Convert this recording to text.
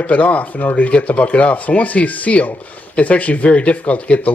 Rip it off in order to get the bucket off. So once you seal, it's actually very difficult to get the